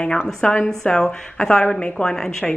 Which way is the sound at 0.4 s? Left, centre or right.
Left.